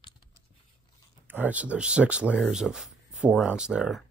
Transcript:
All right, so there's 6 layers of 4 ounce there.